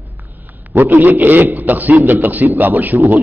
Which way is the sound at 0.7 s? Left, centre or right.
Right.